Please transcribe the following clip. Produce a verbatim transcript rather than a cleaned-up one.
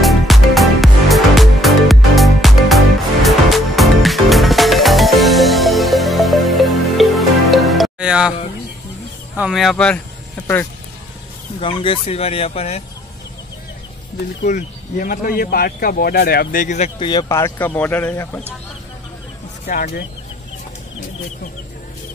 या हम यहाँ पर, यहाँ पर गंगेश रिवर यहाँ पर है बिल्कुल। ये मतलब ये पार्क का बॉर्डर है, आप देख सकते हो ये पार्क का बॉर्डर है यहाँ पर। इसके आगे ये देखो।